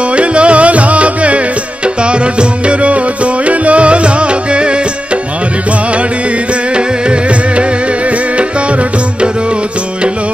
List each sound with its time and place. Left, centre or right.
0.1 s music: right